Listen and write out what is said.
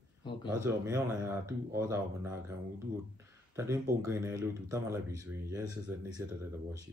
ဟုတ်ကဲ့။ ဘာလို့ဆိုတော့ မင်းအောင်လှိုင်က သူ့ဩဇာကိုမနာခံဘူး၊ သူ့ကိုတတင်းပုံကင်တယ်လို့ သူသတ်မှတ်လိုက်ပြီဆိုရင် ရဲဆက်ဆက်နှိပ်စက်တတ်တဲ့သဘောရှိ။